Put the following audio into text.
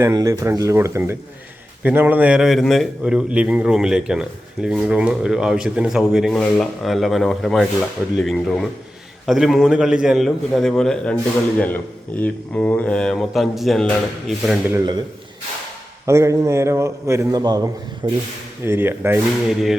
ജനൽ ഫ്രണ്ടിൽ കൊടുത്തിട്ടുണ്ട്. പിന്നെ നമ്മൾ നേരെ വരുന്ന ഒരു ലിവിങ് റൂമിലേക്കാണ്. ലിവിങ് റൂം ഒരു ആവശ്യത്തിന് സൗകര്യങ്ങളുള്ള നല്ല മനോഹരമായിട്ടുള്ള ഒരു ലിവിങ് റൂം. അതിൽ 3 കള്ളി ജനലും പിന്നെ അതേപോലെ 2 കള്ളി ജനലും, ഈ മൊത്തം 5 ജനലാണ് ഈ ഫ്രണ്ടിലുള്ളത്. അത് കഴിഞ്ഞ് നേരെ വരുന്ന ഭാഗം ഒരു area, dining area.